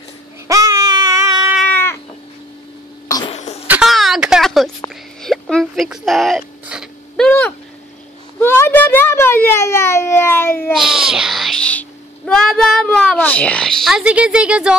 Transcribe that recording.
Ah, gross. Let me fix that. Shush. Blah, blah, blah, blah. Shush.